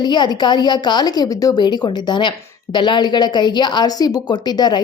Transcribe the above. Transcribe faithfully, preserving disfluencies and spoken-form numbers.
ಅಧಿಕಾರಿಯ ಕಾಲಿಗೆ ಬಿದ್ದು ಬೇಡಿಕೊಂಡಿದ್ದಾನೆ. ದಲ್ಲಾಳಿಗಳ ಕೈಗೆ ಆರ್ಸಿ ಬುಕ್ ಕೊಟ್ಟಿದ್ದ.